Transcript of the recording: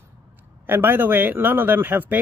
And by the way, none of them have paid.